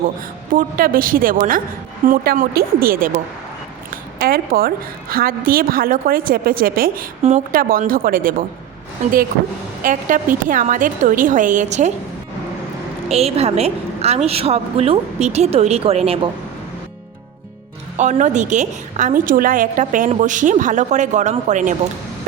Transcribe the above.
পুরটা বেশি দেব না, মোটামুটি দিয়ে দেব। এরপর হাত দিয়ে ভালো করে চেপে চেপে মুখটা বন্ধ করে দেব। দেখুন, একটা পিঠে আমাদের তৈরি হয়ে গেছে। এইভাবে আমি সবগুলো পিঠে তৈরি করে নেব। অন্যদিকে আমি চুলায় একটা প্যান বসিয়ে ভালো করে গরম করে নেব।